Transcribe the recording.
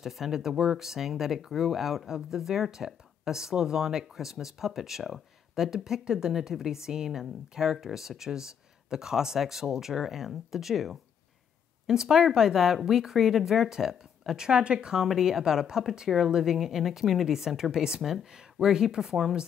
Defended the work, saying that it grew out of the Vertep, a Slavonic Christmas puppet show that depicted the nativity scene and characters such as the Cossack soldier and the Jew. Inspired by that, we created Vertep, a tragic comedy about a puppeteer living in a community center basement where he performs